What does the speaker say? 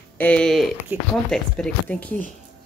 O que que acontece? Peraí que eu tenho que...